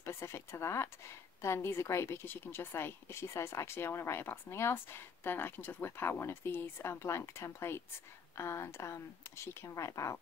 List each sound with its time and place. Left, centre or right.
0.0 s speech: left
2.2 s speech: left